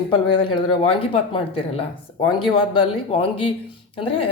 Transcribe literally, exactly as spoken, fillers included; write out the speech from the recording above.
Simple ವೇದಲ್ಲಿ ಹೇಳಿದ್ರೆ ವಾಂಗಿಬಾತ್ ಮಾಡ್ತೀರಲ್ಲ, ವಾಂಗಿಬಾತಲ್ಲಿ ವಾಂಗಿ ಅಂದರೆ.